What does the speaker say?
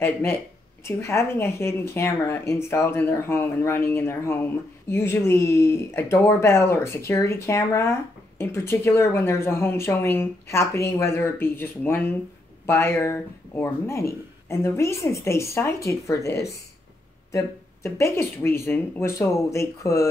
Admit to having a hidden camera installed in their home and running in their home, usually a doorbell or a security camera, in particular when there's a home showing happening, whether it be just one buyer or many. And the reasons they cited for this, the biggest reason was so they could